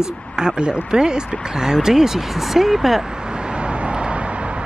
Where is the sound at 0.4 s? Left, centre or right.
Centre.